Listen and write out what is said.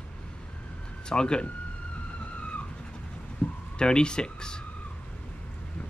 It's all good. 36.